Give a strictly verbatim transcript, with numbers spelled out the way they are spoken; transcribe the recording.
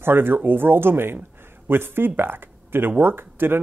Part of your overall domain with feedback. Did it work? Did it